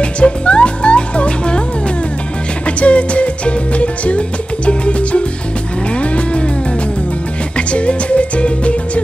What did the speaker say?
Choo, ah, ah, choo choo choo choo choo choo, ah, choo choo choo.